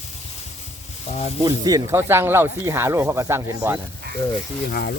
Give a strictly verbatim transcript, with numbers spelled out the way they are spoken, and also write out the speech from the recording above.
ปลา ปุ่นซีนเขาสร้างเหล้าซี่หาโลเขาก็สร้างเห็นบ่น่ะ เออสี่ห้า